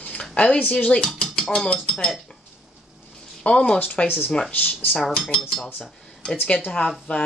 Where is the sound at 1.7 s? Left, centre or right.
Centre.